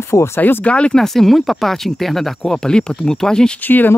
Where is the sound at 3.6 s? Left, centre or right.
Left.